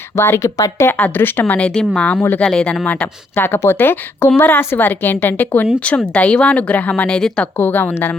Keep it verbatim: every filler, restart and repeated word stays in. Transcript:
వారికి పట్టే అదృష్టం అనేది మామూలుగా లేదనమాట. కాకపోతే కుంభరాశి వారికి ఏంటంటే కొంచెం దైవానుగ్రహం అనేది తక్కువగా ఉందన్నమాట.